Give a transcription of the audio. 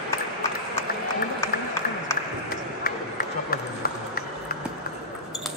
Çapraz oynayacak.